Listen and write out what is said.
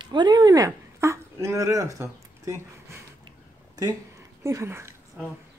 Ωραίο είναι. Α. Είναι ωραίο αυτό. Τι; Τι; Τίποτα. Α.